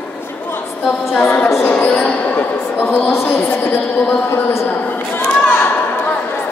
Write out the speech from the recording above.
Стоп, час, перший килим. Оголошується додаткова хвилина.